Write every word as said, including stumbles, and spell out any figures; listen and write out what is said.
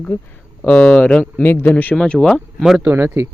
અ, રંગ મેઘધનુષ્યમાં જોવા મળતો નથી.